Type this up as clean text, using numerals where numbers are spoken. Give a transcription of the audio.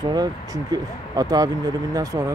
Sonra çünkü Ata abinin ölümünden sonra.